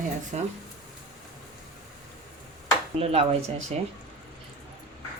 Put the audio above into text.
हे असं फुलं लावायचे असे.